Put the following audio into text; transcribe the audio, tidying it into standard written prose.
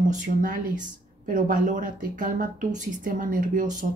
emocionales, pero valórate, calma tu sistema nervioso.